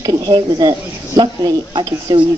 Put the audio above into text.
Couldn't hear with it. Luckily, I can still use.